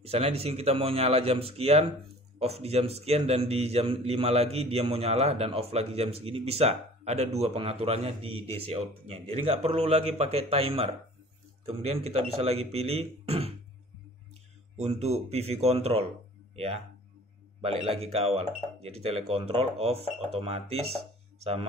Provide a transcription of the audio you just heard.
Misalnya di sini kita mau nyala jam sekian, off di jam sekian, dan di jam 5 lagi dia mau nyala dan off lagi jam segini, bisa. Ada dua pengaturannya di DC outputnya. Jadi nggak perlu lagi pakai timer. Kemudian kita bisa lagi pilih untuk PV control ya. Balik lagi ke awal. Jadi telekontrol off otomatis sama.